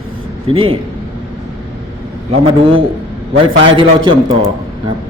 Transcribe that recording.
ทีนี้ เรามาดู Wi-Fi ที่เราเชื่อมต่อนะครับ